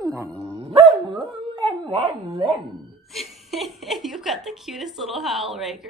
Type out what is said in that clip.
You've got the cutest little howl, Raker.